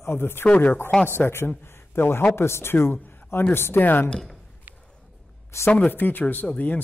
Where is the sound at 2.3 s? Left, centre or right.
Left.